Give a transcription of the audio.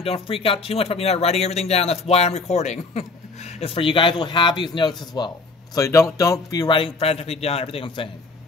Don't freak out too much about me not writing everything down. That's why I'm recording. It's for you guys will have these notes as well. So don't be writing frantically down everything I'm saying.